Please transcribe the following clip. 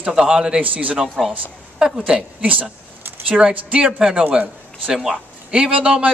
Of the holiday season en France. Écoutez, listen. She writes, Dear Père Noël, c'est moi. Even though my